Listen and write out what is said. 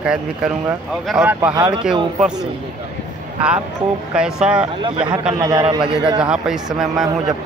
कैद भी करूंगा। और पहाड़ के ऊपर से आपको कैसा यहाँ का नज़ारा लगेगा जहाँ पर इस समय मैं हूँ, जब।